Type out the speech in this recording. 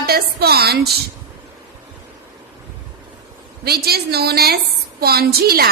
Sponge which is known as Spongilla.